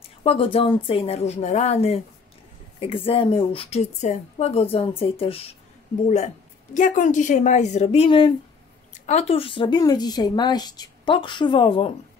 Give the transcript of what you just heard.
Łagodzącej na różne rany, egzemy, łuszczyce, łagodzącej też bóle. Jaką dzisiaj maść zrobimy? Otóż zrobimy dzisiaj maść pokrzywową.